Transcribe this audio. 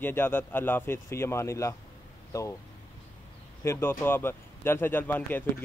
इजाज़त, अल्लाह हाफिज़, फ़ी अमानिल्लाह। तो फिर दोस्तों अब जल्द से जल्द 1K इस वीडियो।